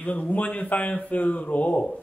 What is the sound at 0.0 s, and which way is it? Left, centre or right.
Speech, left.